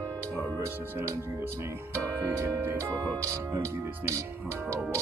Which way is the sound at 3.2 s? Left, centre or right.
Right.